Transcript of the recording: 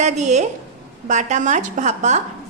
দিয়ে বাটা মাছ ভাপা।